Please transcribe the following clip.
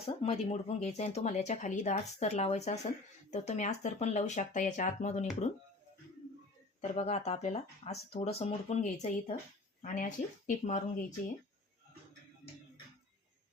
असं मध्ये मुडपून घ्यायचं आहे. आणि तुम्हाला याच्या खाली इथं अस्तर लावायचं असेल तर तुम्ही अस्तर पण लावू शकता याच्या आतमधून इकडून. तर बघा, आता आपल्याला असं थोडंसं मुडपून घ्यायचं इथं आणि अशी टीप मारून घ्यायची आहे.